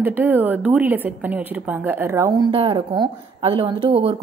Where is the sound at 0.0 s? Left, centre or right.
Centre.